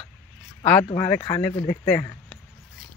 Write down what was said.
आज तुम्हारे खाने को देखते हैं।